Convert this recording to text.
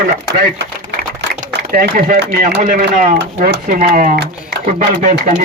Right, thank you sir. మీ అమూల్యమైన oats మా football players.